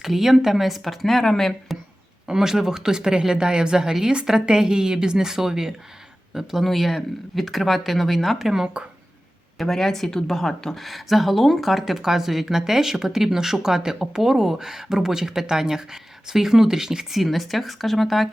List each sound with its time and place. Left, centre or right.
0.0 s speech: centre
1.2 s speech: centre
2.2 s speech: centre
6.6 s speech: centre
8.4 s speech: centre
9.6 s speech: centre
10.8 s speech: centre; by 14.2 s right
14.2 s speech: centre
17.2 s speech: centre